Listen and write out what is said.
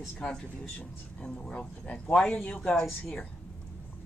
His contributions in the world today. Why are you guys here?